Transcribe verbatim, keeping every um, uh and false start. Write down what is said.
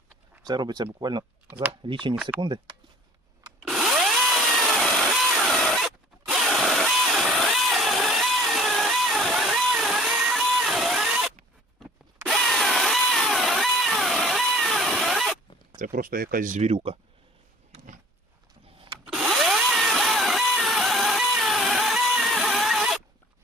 Все робиться буквально за лічені секунди. Це просто якась звірюка.